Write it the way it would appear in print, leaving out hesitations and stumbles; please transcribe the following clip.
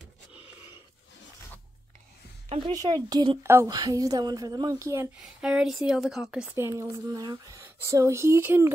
I'm pretty sure I didn't. Oh, I used that one for the monkey, and I already see all the Cocker Spaniels in there. So he can